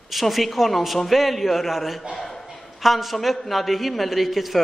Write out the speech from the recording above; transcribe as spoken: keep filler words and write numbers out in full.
Som fick honom som välgörare, han som öppnade himmelriket för.